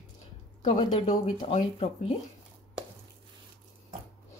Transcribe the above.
Cover the dough with oil properly.